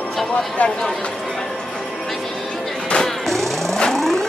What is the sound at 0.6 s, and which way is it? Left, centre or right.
Speech, left.